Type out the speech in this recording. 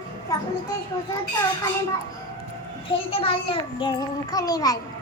চকলেটের শসাটা ওখানে ফেলতে পারলে ওখানে ভালো।